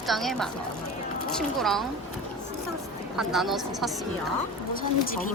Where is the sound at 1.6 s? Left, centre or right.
Centre.